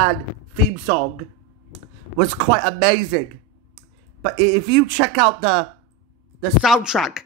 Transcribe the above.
theme song was quite amazing. But if you check out the soundtrack.